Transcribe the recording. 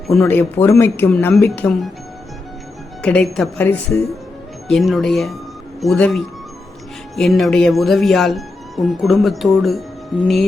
உன்னுடைய பொறுமைக்கும் நம்பிக்கைக்கும் கிடைத்த பரிசு என்னுடைய உதவி. என்னுடைய உதவியால் உன் குடும்பத்தோடு நீ.